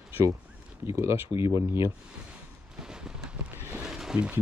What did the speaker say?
So you got this wee one here. You can